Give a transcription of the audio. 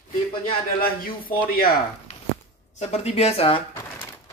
Tipenya adalah Euphoria. Seperti biasa,